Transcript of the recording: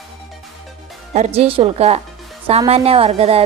ಅರ್ಜಿ ಶುಲ್ಕ: ಸಾಮಾನ್ಯ ವರ್ಗದ.